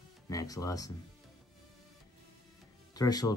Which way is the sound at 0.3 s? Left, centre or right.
Centre.